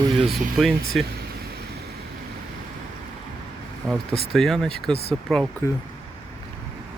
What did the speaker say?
Зупинці. Автостояночка з заправкою.